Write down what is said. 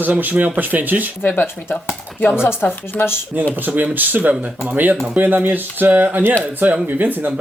Że musimy ją poświęcić. Wybacz mi to. Ją Dawaj. Zostaw. Już masz. Nie no, potrzebujemy trzy wełny, a mamy jedną. Brakuje nam jeszcze. A nie, co ja mówię, więcej nam.